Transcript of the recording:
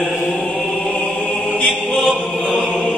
И